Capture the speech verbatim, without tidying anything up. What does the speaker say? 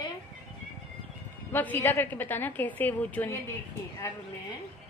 अब आप सीधा करके बताना कैसे वो जो ये देखिए, अब मैं।